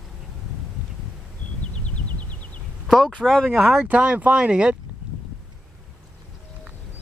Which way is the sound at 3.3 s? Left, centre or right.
Centre.